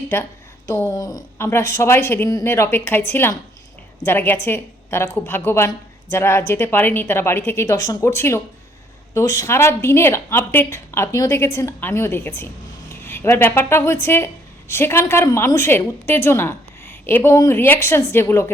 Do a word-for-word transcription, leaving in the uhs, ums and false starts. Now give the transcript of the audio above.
তো আমরা সবাই সেদিনের অপেক্ষায় ছিলাম। যারা গেছে তারা খুব ভাগ্যবান, যারা যেতে পারেনি তারা বাড়ি থেকেই দর্শন করছিল। তো সারা দিনের আপডেট আপনিও দেখেছেন, আমিও দেখেছি। এবার ব্যাপারটা হচ্ছে সেখানকার মানুষের উত্তেজনা এবং রিয়াকশানস যেগুলোকে।